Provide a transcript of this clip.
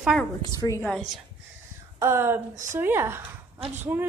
Fireworks for you guys. So yeah, I just wanted